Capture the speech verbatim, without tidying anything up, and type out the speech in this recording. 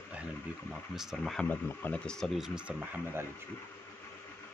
أهلا بيكم، معكم مستر محمد من قناة Study with مستر محمد على اليوتيوب.